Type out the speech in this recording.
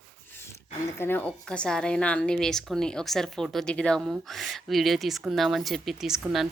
అందుకనే ఒక్కసారైనా అన్నీ వేసుకుని ఒకసారి ఫోటో దిగుదాము, వీడియో తీసుకుందామని చెప్పి తీసుకున్నాను.